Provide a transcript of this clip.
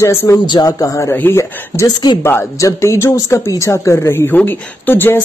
Jasmine जा कहां रही है, जिसके बाद जब तेजो उसका पीछा कर रही होगी तो।